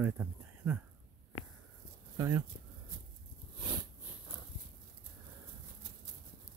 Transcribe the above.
れたみたいやな。あかんよ。